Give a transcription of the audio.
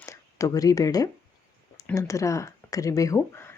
ತೊಗರಿಬೇಳೆ, ನಂತರ ಕರಿಬೇವು.